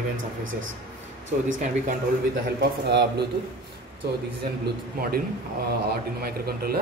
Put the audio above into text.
Surfaces. So this can be controlled with the help of Bluetooth. So this is a Bluetooth module, Arduino microcontroller.